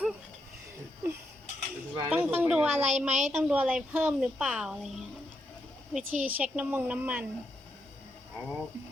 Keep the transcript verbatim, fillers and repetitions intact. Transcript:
อธิบาย ต้องต้องดูอะไรไหมต้องดูอะไรเพิ่มหรือเปล่าอะไรเงี้ย วิธีเช็คน้ำมงน้ำมัน อ๋อ